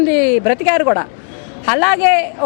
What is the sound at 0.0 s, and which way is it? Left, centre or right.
A woman's voice, centre.